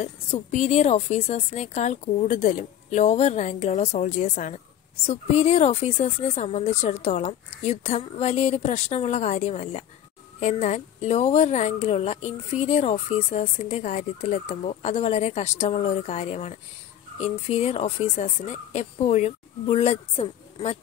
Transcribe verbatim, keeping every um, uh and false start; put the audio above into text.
Superior ഓഫീസേഴ്സിനേക്കാൾ കൂടുതലും lower റാങ്കിലുള്ള സോൾജിയേഴ്സാണ്. Superior ഓഫീസേഴ്സിനെ സംബന്ധിച്ചിടത്തോളം യുദ്ധം വലിയൊരു പ്രശ്നമുള്ള കാര്യമല്ല. എന്നാൽ ലോവർ റാങ്കിലുള്ള ഇൻഫീരിയർ ഓഫീസേഴ്സിന്റെ കാര്യത്തിലെത്തുമ്പോൾ അത് വളരെ കഷ്ടമുള്ള ഒരു കാര്യമാണ്. ഇൻഫീരിയർ ഓഫീസേഴ്സിന് എപ്പോഴും ബുള്ളറ്റ്സും.